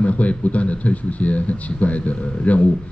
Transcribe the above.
们会不断的推出一些很奇怪的任务。